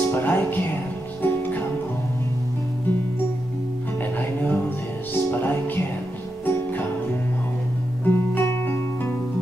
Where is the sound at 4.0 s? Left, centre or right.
Left.